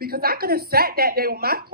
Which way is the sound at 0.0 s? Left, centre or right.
Right.